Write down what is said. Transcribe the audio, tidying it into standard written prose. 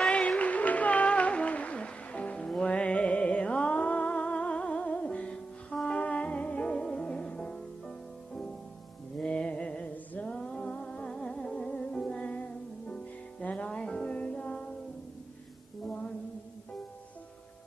Rainbow way up high. There's a land that I heard of once.